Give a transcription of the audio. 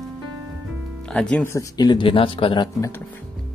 11 или 12 квадратных метров.